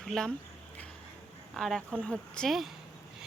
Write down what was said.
ধুলাম। আর এখন হচ্ছে।